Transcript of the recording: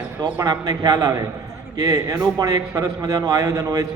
તો પણ આપને ખ્યાલ આવે કે એનું પણ એક સરસ મજાનું આયોજન હોય છે.